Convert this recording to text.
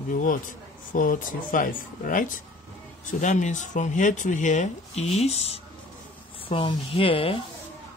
Be what? 45, right? So that means from here to here is from here.